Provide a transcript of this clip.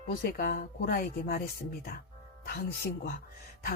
모세가 고라에게 말했습니다. 당신과